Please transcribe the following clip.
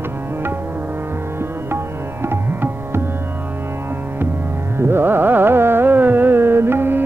(no speech)